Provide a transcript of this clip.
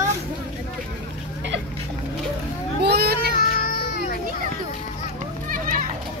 Buyun nih.